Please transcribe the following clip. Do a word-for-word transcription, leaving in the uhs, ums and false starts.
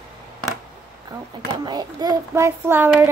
Oh, I got my, the, my flour.